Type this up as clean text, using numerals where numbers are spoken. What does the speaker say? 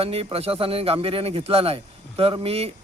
प्रशासनाने गांभीर्याने घेतला नाही तर मी.